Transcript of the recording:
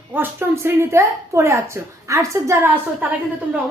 অষ্টম শ্রেণীতে পড়ে আছো। আর্টসের যারা আছো তারা কিন্তু তোমরা।